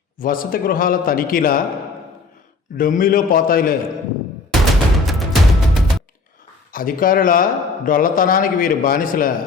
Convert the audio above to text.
వసతి గృహాల తనిఖీల డొమ్మీలో పోతాయిలే. అధికారుల డొల్లతనానికి వీరు బానిసల.